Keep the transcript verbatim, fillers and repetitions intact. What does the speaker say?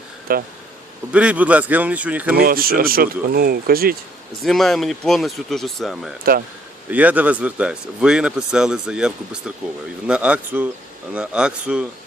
Так. Уберіть, будь ласка, я вам нічого не хамить, нічого Ну, а що, а що не буду. Таке? Ну, кажіть. Знімає мені повністю те же саме. Так. Я до вас звертаюся. Ви написали заявку безстроково на акцію, на акцію.